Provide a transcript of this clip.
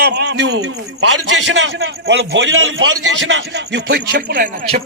నువ్వు పాడు చేసినా, వాళ్ళ భోజనాలు పాడు చేసినా, నువ్వు పోయి చెప్పు నాయన, చెప్పు.